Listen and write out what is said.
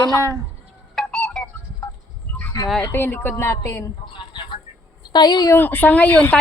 Na. Ito yung likod natin. Tayo yung, sa ngayon, tayo.